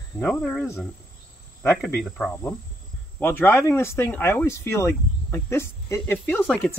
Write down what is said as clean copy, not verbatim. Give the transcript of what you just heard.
No, there isn't. That could be the problem. While driving this thing, I always feel like this, it feels like it's